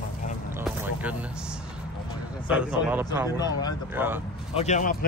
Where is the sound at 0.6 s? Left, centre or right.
Centre.